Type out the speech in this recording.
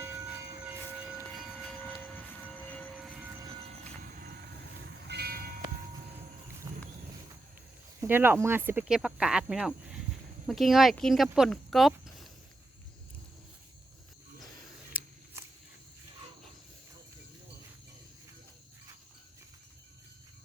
เดี๋ยวเลาะเมือสิไปเก็บผักกาดพี่น้อง เมื่อกี้ง่อยกินกับป่นกบ